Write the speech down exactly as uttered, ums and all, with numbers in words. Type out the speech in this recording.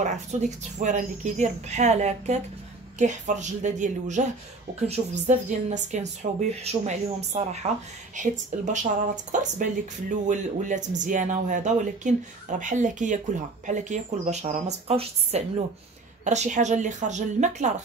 عرفتوا ديك التفويره اللي كيدير بحال هكاك كيحفر الجلدة ديال الوجه. وكنشوف بزاف ديال الناس كينصحوا به، حشومه عليهم الصراحة، حيت البشرة راه تقدر تبان لك في الأول ولات مزيانه وهذا، ولكن راه بحال كياكلها، بحال كياكل البشرة. ما تبقاوش تستعملوه، راه شي حاجة اللي خارجه للماكله. راه.